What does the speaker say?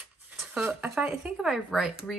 I think if I